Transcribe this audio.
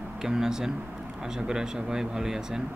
কেমন আছেন? আশা করি সবাই ভালোই আছেন।